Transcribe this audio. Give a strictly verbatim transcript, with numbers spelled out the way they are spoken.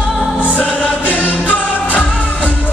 जरा दिल को।